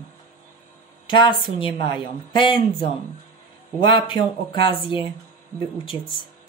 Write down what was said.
Czasu nie mają, pędzą, łapią okazję, by uciec.